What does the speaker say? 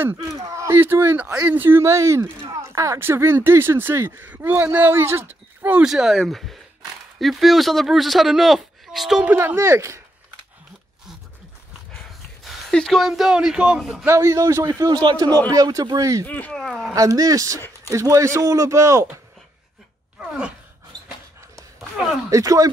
He's doing inhumane acts of indecency. Right now, he just throws it at him. He feels like the Bruiser's had enough. He's stomping that neck. He's got him down. He can't. Now he knows what it feels like to not be able to breathe. And this is what it's all about. He's got him.